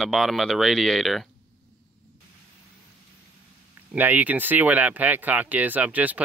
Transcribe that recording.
The bottom of the radiator. Now you can see where that petcock is. I've just put